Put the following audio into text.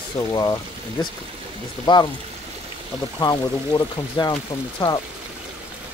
So, and this is the bottom of the pond where the water comes down from the top.